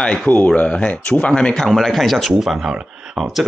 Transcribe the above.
太酷了，嘿！厨房还没看，我们来看一下厨房好了。好，这个。